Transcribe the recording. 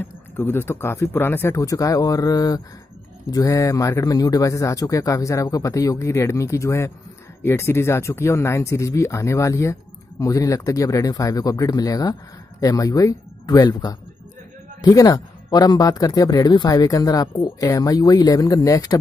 क्योंकि दोस्तों काफ़ी पुराना सेट हो चुका है और जो है मार्केट में न्यू डिवाइसेस आ चुके हैं काफ़ी सारे। आपको पता ही होगा कि Redmi की जो है 8 सीरीज़ आ चुकी है और 9 सीरीज़ भी आने वाली है। मुझे नहीं लगता कि अब Redmi 5A को अपडेट मिलेगा MIUI 12 का, ठीक है ना। और हम बात करते हैं अब Redmi 5A के अंदर आपको MIUI 11 का नेक्स्ट।